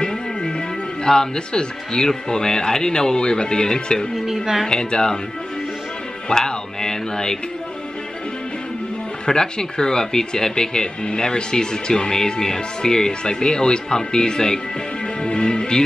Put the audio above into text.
This was beautiful, man. I didn't know what we were about to get into. Me neither. And wow, man, like, production crew at BTS, at Big Hit never ceases to amaze me. I'm serious. Like, they always pump these like beautiful.